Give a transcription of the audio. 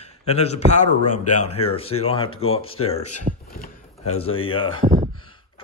And there's a powder room down here, so you don't have to go upstairs. Has a